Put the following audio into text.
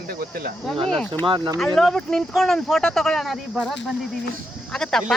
ಅಂತ ಗೊತ್ತಿಲ್ಲ. ಸುಮಾರು ನಮಗೆ ಅಲ್ಲಿ ಹೋಗ್ಬಿಟ್ಟು ನಿಂತ್ಕೊಂಡು ಒಂದು ಫೋಟೋ ತಗೊಳ್ಳೋಣ ರೀ, ಬರೋದ್ ಬಂದಿದೀವಿ. ಆಗತ್ತಪ್ಪ.